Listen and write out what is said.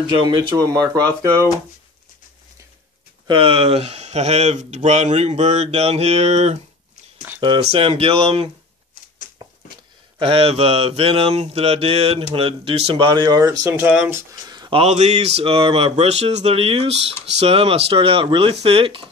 Joe Mitchell and Mark Rothko. I have Brian Rutenberg down here, Sam Gillum. I have Venom that I did when I do some body art sometimes. All these are my brushes that I use. Some I start out really thick.